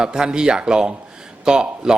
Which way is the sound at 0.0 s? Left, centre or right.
Centre.